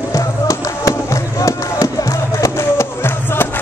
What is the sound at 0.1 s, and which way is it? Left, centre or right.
Music, left.